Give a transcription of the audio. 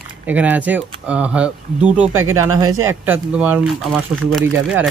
এখানে আছে দুটো প্যাকেট আনা হয়েছে, একটা তোমার আমার শ্বশুরবাড়ি যাবে আর।